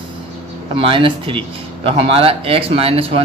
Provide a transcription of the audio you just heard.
तो -3, तो हमारा x -1।